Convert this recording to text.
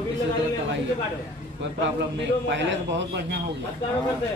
इसी तरह चलाइए, कोई प्रॉब्लम नहीं, पहले से बहुत बढ़िया हो गया।